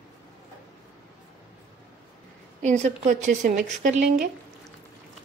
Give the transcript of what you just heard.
इन सबको अच्छे से मिक्स कर लेंगे।